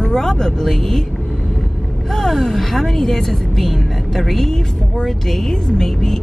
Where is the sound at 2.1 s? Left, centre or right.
Centre.